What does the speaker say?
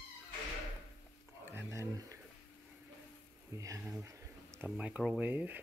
And then we have the microwave.